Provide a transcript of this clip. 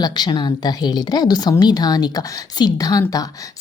ಲಕ್ಷಣ ಅಂತ ಹೇಳಿದರೆ ಅದು ಸಂವಿಧಾನಿಕ ಸಿದ್ಧಾಂತ.